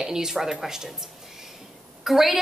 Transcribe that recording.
And use for other questions. Great.